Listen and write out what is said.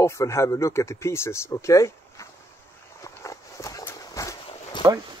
Off and have a look at the pieces, okay? Right.